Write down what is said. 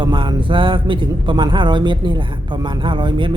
ประมาณสักไม่ถึงประมาณ 500 เมตรนี่แหละฮะประมาณ 500 เมตร